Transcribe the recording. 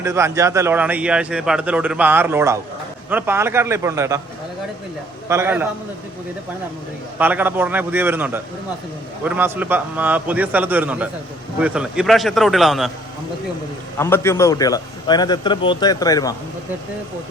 ഇതിപ്പോൾ അഞ്ചാമത്തെ ലോഡാണ്. ഈ ആഴ്ച ഇപ്പോൾ അടുത്ത ലോഡ് വരുമ്പോൾ 6 ലോഡാവും. നമ്മുടെ പാലക്കാടിലെ ഇപ്പോൾ ഉണ്ട് ചേട്ടാ? പാലക്കാട് ഇപ്പം ഇല്ല. പാലക്കാടില്ല. ഫാം നിർത്തി പുതിയത് പണി നടന്നുകൊണ്ടിരിക്കുക. പാലക്കാട് അപ്പോൾ ഉടനെ പുതിയ വരുന്നുണ്ട്. ഒരു മാസം കൊണ്ട്. ഒരു മാസത്തിൽ പുതിയ സ്ഥലത്ത് വരുന്നുണ്ട്. പുതിയ സ്ഥലം. ഈ പ്രാവശ്യം എത്ര കുട്ടികളാവുന്നത്? 59. 59 കുട്ടികൾ. അതിനകത്ത് എത്ര പോത്ത്, എത്ര എരുമ? 58 പോത്ത്.